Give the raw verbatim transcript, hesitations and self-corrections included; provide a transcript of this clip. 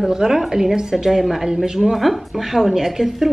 الغراء اللي نفسها جاية مع المجموعة، ما أحاول اني أكثر.